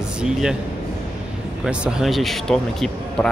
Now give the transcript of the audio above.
Brasília, com essa Ranger Storm aqui.